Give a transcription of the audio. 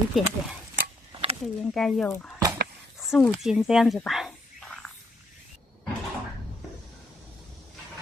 一点点，这个应该有4、5斤这样子吧。